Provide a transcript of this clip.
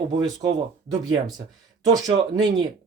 Обов'язково доб'ємося. То, що нині.